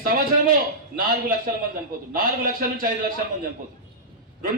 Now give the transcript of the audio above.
సంవత్సరము 4 లక్షల మంది చనిపోతున్నారు. 4 లక్షల నుంచి 5 లక్షల మంది చనిపోతున్నారు.